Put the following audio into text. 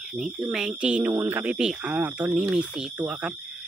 นี่คือแมงจีนูนครับพี่ๆอ๋อต้นนี้มี4ตัวครับ